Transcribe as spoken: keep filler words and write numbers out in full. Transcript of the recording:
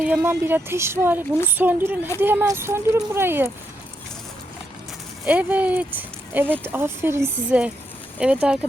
Yanan bir ateş var. Bunu söndürün. Hadi hemen söndürün burayı. Evet. Evet, aferin size. Evet arkadaşlar.